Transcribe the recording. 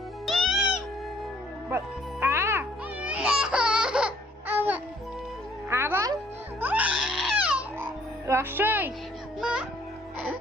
আ। আ বল। রসই।